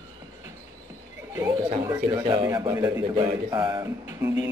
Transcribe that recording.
Kasama sila sa Sabi nga po nila Battle of the Tito Boy, Judges. Hindi.